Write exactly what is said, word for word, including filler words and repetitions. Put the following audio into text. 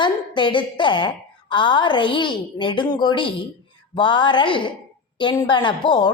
தெடுத்த ஆரெயில் நெடுங்கொடி வாரல் என்பனபோல்.